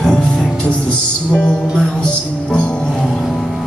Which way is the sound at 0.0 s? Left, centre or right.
Centre.